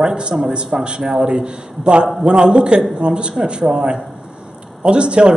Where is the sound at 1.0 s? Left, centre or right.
Right.